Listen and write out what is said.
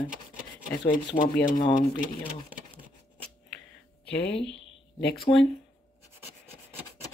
That's why this won't be a long video. Okay, next one.